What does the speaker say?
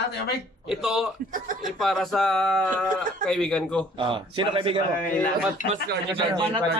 Ito, para sa kaibigan ko. Ah, sino kaibigan mo? Mas Garni.